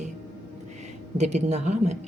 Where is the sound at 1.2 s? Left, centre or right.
Centre.